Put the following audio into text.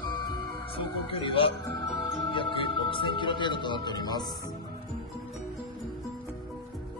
走行距離は約6000キロ程度となっております。